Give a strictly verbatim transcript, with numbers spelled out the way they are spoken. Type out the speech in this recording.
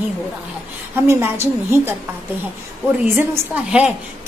हो रहा है, हम इमेजिन नहीं कर पाते हैं। वो रीज़न उसका है।